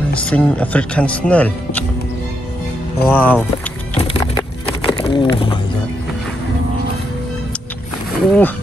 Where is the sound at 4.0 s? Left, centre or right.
Centre.